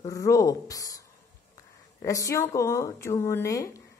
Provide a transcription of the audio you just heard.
ropes. रस्सियों को चूहों ने।